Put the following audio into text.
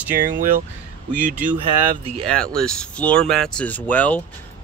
Steering wheel. You do have the Atlas floor mats as well.